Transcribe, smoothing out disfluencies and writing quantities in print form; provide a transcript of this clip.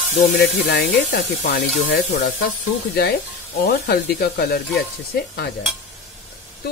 2 minute हिलाएंगे ताकि पानी जो है थोड़ा सा सूख जाए और हल्दी का कलर भी अच्छे से आ जाए। तो